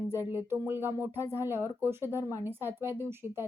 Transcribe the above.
जडले. तो मुलगा मोठा झाल्यावर कोशधर्माने सातव्या दिवशी.